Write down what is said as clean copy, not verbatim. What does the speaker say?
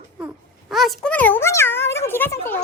아, 19번에 왜 5번이야? 왜 자꾸 기갈성 틀려?